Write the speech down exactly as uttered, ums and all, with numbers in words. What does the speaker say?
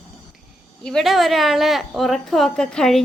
ഇവിടെ ഒരാൾ ഉറക്കമൊക്കെ കഴിഞ്ഞ്.